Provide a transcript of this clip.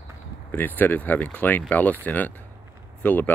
But instead of having clean ballast in it, fill the